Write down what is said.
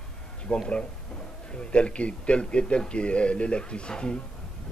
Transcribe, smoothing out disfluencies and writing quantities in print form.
Tu comprends? Oui. Tel que l'électricité.